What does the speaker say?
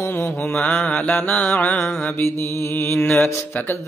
قومهما لنا عابدين.